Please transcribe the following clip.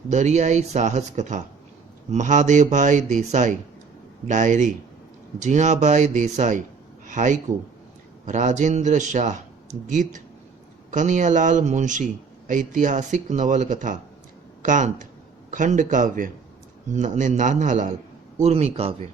દરિયાઈ સાહસ કથા. મહાદેવભાઈ દેસાઈ, ડાયરી. ઝીણાભાઈ દેસાઈ, હાઈકુ. રાજેન્દ્ર શાહ, ગીત. કનૈયાલાલ મુનશી, ઐતિહાસિક નવલકથા. કાંત, ખંડકાવ્ય અને નાનાલાલ, ઉર્મિકાવ્ય.